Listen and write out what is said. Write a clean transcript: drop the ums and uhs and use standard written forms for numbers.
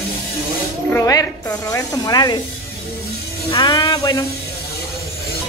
Roberto Morales. Ah, bueno.